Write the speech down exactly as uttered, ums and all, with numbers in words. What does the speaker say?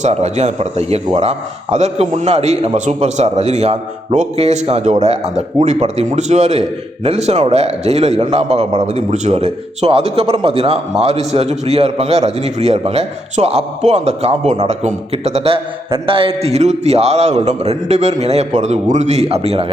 Star Rajinikanth படத்தை இயக்குவாராம். அதற்கு முன்னாடி நம்ம சூப்பர் ஸ்டார் ரஜினிகாந்த் லோகேஷ் கனகராஜோட அந்த கூலி படத்தை முடிச்சுவார், நெல்சனோட ஜெயிலர் இரண்டாம் பாகம் படம் வந்து முடிச்சுவார். ஸோ அதுக்கப்புறம் பார்த்தீங்கன்னா மாரி செல்வராஜ் ஃப்ரீயாக இருப்பாங்க, ரஜினி ஃப்ரீயாக இருப்பாங்க. ஸோ அப்போது அந்த காம்போ நடக்கும். கிட்டத்தட்ட ரெண்டாயிரத்தி இருபத்தி ஆறாவது வருடம் ரெண்டு பேரும் இணைய போகிறது உறுதி அப்படிங்கிறாங்க.